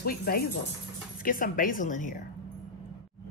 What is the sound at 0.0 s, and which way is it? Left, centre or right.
Speech, left.